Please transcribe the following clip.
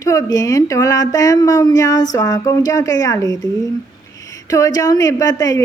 ထို့ပြင်ဒေါ်လာသန်းပေါင်းများစွာကုန်ကျခဲ့ရလေသည်။ထိုအကြောင်းနှင့်ပတ်သက်၍